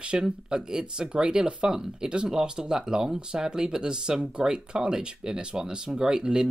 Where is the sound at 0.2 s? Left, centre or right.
Right.